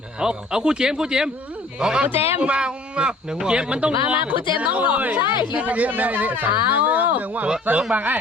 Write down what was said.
เอาคู่เจมส์คู่เจมส์ ครูเจมส์ มา เจมส์มันต้อง มามาครูเจมส์ต้องลองใช่ เอา ใส่บางไอ้